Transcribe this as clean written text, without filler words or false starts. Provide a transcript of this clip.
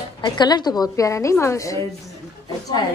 Colour तो बहुत प्यारा नहीं मावश? अच्छा है।